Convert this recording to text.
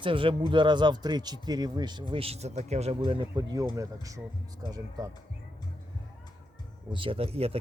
Це вже буде раза в 3-4 вище, це таке вже буде неподйомне, так що, скажімо так. Ось я.